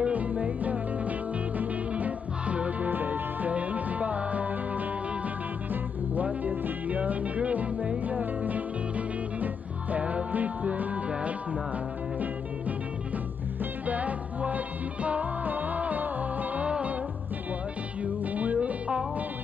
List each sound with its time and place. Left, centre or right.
0.0 s music: right
2.9 s music: right
6.2 s music: right
16.6 s music: right
18.0 s music: right